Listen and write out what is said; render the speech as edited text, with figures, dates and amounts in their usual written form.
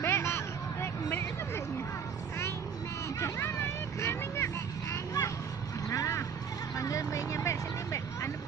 Mbak, Mbak itu mbaknya. Jangan naik, berani nggak? Nah, panggil mbaknya, Mbak, sini Mbak. Anu.